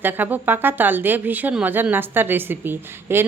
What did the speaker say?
দেখাবো পাকা তাল দিয়ে ভীষণ মজার নাস্তার রেসিপি। এই।